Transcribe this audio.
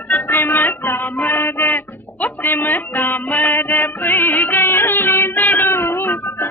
പ്രേമ താമര, ഓ പ്രേമ താമര പൊയ്കയിൽ നീന്തിടൂ.